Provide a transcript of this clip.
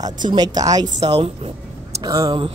to make the ice. So